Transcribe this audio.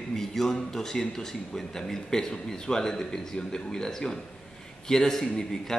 1.250.000 pesos mensuales de pensión de jubilación. Quiere significar